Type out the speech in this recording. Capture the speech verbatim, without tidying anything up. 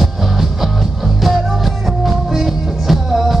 That don't mean it won't be tough.